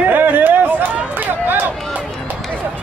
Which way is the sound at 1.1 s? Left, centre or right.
Right.